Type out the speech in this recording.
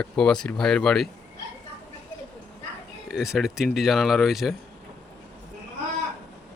এক প্রবাসীর ভাইয়ের বাড়ি। এ সাইডে তিনটি জানালা রয়েছে।